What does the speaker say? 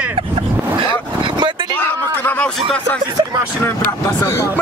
Mădăline! Mamă, când am auzit asta, am zis că mașină în dreapta să fac.